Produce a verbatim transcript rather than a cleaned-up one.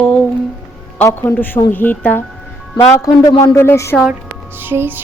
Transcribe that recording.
ওম অখণ্ড সংহিতা বা অখণ্ড মণ্ডলেশ্বর শ্রী।